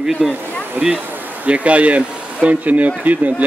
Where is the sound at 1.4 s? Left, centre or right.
Right.